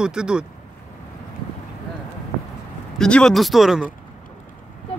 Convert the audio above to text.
Идут, идут. Иди в одну сторону.